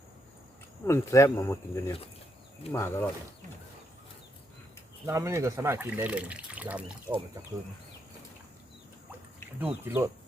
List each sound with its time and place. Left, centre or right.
0.9 s speech: centre
5.0 s speech: centre
9.6 s speech: centre